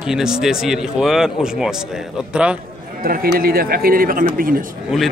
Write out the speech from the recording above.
كاينه السداسيه الاخوان وجموع صغير. الضرار كاينه اللي دافعه، كاينه اللي باقي ما بيناش. واللي.